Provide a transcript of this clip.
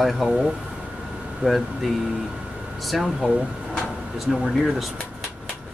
Hole, but the sound hole is nowhere near this.